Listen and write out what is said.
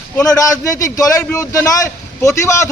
কোনো রাজনৈতিক দলের বিরুদ্ধে নয়। প্রতিবাদ।